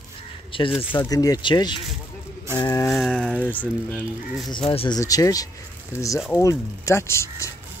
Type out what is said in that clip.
Church is South India Church. This is a church. There's an old Dutch.